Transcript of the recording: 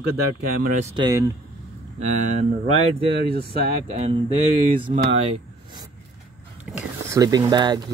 Look at that camera stand, and right there is a sack, and there is my sleeping bag.